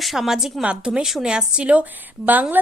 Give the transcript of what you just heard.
সামাজিক মাধ্যমে শুনে আসছিল বাংলা।